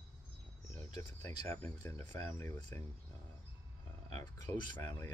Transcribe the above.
You know, different things happening within the family, within our close family.